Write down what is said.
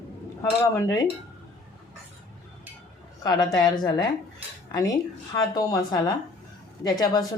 हा बघा मंडळी, काढा तयार झाला आहे आणि हा तो मसाला ज्याच्यापासून.